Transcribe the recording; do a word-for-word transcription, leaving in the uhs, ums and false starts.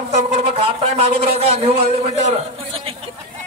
ತಂದು ಕೊಡ್ಬೇಕು. ಆ ಟೈಮ್ ಆಗೋದ್ರಾಗ ನೀವು ಹಳ್ಳಿ ಬಿಟ್ಟವ್ರ.